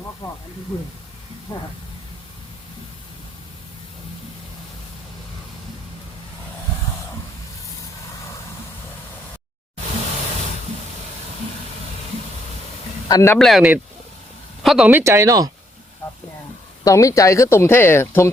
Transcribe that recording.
มาพ้อกันทุกมื้อ อันดับแรกนี่ เฮาต้องมีใจเนาะ ครับ แม่น ต้องมีใจคือทุ่มเท ทุ่ม